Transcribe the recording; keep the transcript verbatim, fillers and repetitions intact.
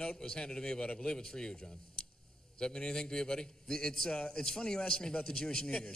Note was handed to me, but I believe it's for you, John. Does that mean anything to you, buddy? The, it's, uh, it's funny you asked me about the Jewish New Year's.